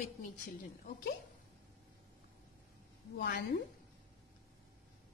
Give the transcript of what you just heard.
With me, children, okay? 1.